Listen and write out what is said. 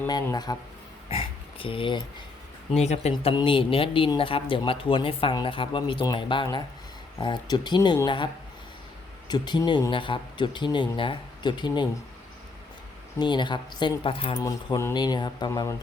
แม่นนะครับ โอเค นี่ก็เป็นตำหนิเนื้อดินนะครับ เดี๋ยวมาทวนให้ฟังนะครับ ว่ามีตรงไหนบ้างนะ จุดที่1นะครับ จุดที่1นะครับ จุดที่1นะ จุดที่1นี่นะครับ เส้นประธานมณฑลนี่นะครับประมาณมณ